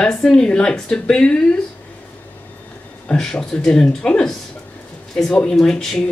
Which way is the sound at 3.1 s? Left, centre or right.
Centre.